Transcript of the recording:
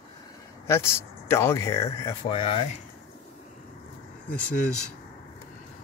That's dog hair, FYI. This is